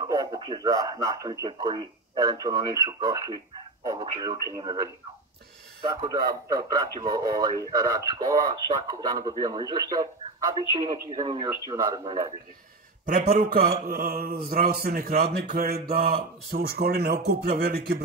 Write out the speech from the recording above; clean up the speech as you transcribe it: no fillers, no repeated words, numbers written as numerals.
Obuke za nastavnike koji eventualno nisu prošli obuke za učenje na daljinu. Tako da pratimo ovaj rad škola, svakog dana dobijamo izveštaje, a bit će i nekih zanimljivosti u narednoj nedelji. Preporuka zdravstvenih radnika je da se u školi ne okuplja veliki